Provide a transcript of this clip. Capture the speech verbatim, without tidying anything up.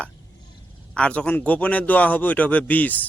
আর যখন গোপনে দোয়া হবে ওইটা হবে বিষ।